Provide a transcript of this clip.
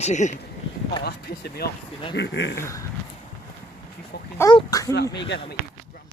Oh, that's pissing me off, you know. If you fucking slap me again, I'll make you.